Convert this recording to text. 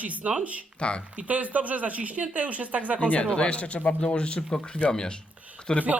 Zacisnąć. Tak. I to jest dobrze zaciśnięte, już jest tak Nie, to zakonserwowane. jeszcze trzeba dołożyć szybko krwiomierz, który